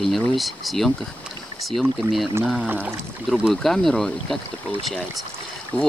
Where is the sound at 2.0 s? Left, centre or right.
Centre.